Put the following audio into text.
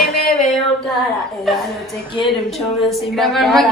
Me veo cara, en la noche quiero un chorro sin máscara.